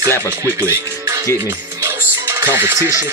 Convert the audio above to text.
Slap her quickly. Get me. Competition.